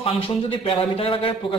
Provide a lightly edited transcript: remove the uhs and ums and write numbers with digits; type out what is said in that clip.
function যদি parameter আকারে প্রকাশ